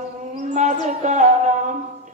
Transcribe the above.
Navetanam.